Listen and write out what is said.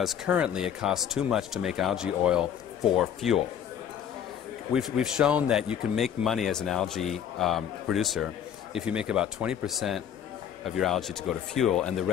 Currently, it costs too much to make algae oil for fuel. We've shown that you can make money as an algae producer if you make about 20% of your algae to go to fuel and the